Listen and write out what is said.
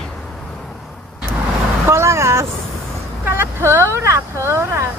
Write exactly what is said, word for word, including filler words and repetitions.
কলা গাছ। কলা থৌরা থৌরা।